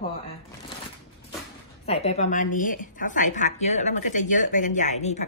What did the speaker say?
พออ่ะ ใส่ไปประมาณนี้ ถ้าใส่ผักเยอะแล้วมันก็จะเยอะไปกันใหญ่นี่ผัก